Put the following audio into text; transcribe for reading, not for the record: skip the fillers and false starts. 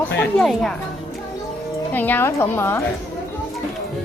โคตรใหญ่อ่ะ อย่างยางไว้ผมเหรอ?